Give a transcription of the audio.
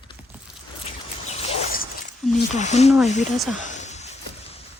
อันนี้ดอกมันน้อยอยู่เด้อจ้ะ